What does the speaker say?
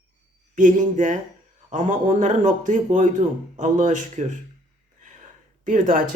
Belinde ama onlara noktayı koydum. Allah'a şükür. Bir daha.